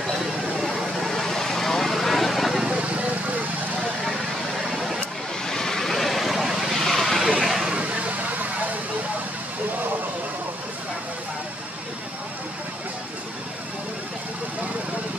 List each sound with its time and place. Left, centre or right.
0.6 s vehicle: centre
2.5 s vehicle: centre
5.5 s vehicle: centre
6.4 s vehicle: centre
6.8 s vehicle: centre
7.3 s a sound: centre
7.7 s vehicle: right